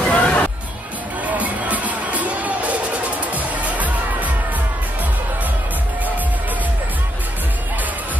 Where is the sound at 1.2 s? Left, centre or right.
Right.